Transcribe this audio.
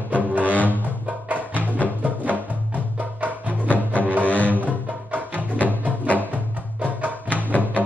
(no speech)